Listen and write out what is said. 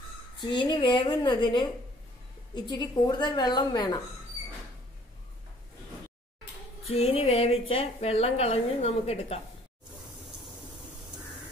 ചീനി വേവുന്നതിന് ഇച്ചിരി കൂടുതൽ വെള്ളം വേണം. ചീനി വേവിച്ച് വെള്ളം കളഞ്ഞ് നമുക്കെടുക്കാം.